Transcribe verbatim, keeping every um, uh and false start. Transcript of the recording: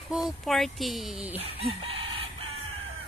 Pool party.